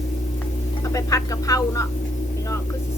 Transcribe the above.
เอาไปผัดกะเพราเนาะพี่น้อง คือสิ